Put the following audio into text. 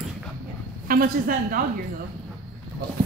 How much is that in dog years, though?